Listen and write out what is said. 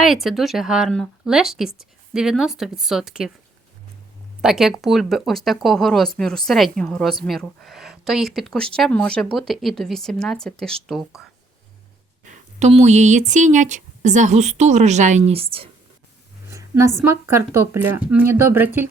Дуже гарно, лежкість 90%. Так як бульби ось такого розміру, середнього розміру, то їх під кущем може бути і до 18 штук. Тому її цінять за густу врожайність. На смак картопля мені добра тільки.